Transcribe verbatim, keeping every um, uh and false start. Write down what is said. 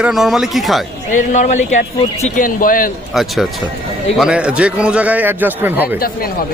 এরা নর্মালি কি খায়? এর normally cat food, chicken, boil. আচ্ছা আচ্ছা, মানে যে কোনো জায়গায় অ্যাডজাস্টমেন্ট হবে। অ্যাডজাস্টমেন্ট হবে।